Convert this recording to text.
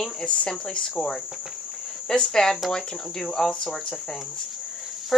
Is simply scored. This bad boy can do all sorts of things.